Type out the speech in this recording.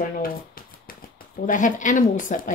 Or they have animals that they